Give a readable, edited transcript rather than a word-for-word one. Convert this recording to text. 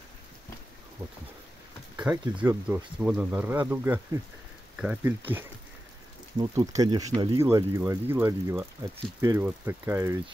Вот он. Как идет дождь. Вон она, радуга, капельки. Ну, тут, конечно, лила, лила, лила, лила. А теперь вот такая.